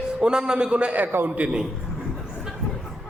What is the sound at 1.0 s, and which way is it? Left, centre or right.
Speech, right.